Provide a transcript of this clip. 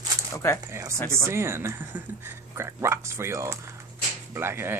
Okay. I have some sand. Crack rocks for your black ass.